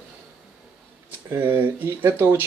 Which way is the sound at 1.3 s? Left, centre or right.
Right.